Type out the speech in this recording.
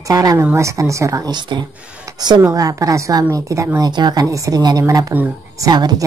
Cara memuaskan seorang istri. Semoga para suami tidak mengecewakan istrinya dimanapun sahabat.